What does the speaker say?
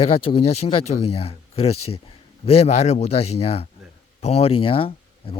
외가 쪽이냐, 신가 쪽이냐. 그렇지. 왜 말을 못 하시냐. 네. 벙어리냐.